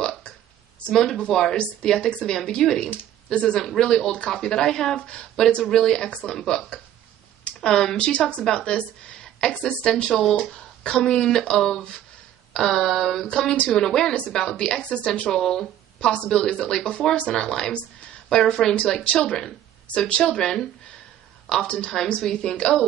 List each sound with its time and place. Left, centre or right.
0.8 s speech: centre
10.5 s speech: centre
19.0 s speech: left
19.3 s a woman's voice: centre